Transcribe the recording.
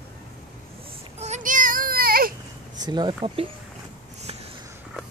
Silo e puppy.